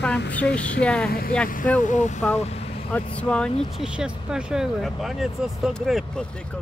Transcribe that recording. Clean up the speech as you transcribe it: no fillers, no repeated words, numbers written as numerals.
Pan przyjść, jak był upał, odsłonić i się sparzyły. A panie, co z to grypo, tylko.